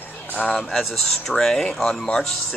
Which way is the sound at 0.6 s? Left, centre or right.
Centre.